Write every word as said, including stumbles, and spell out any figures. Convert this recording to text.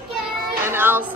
And Elsa.